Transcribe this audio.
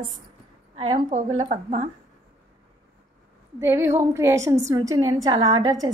I'm Pogulla Padma. Devi home creations నుంచి నేను చాలా ఆర్డర్ చేశాను.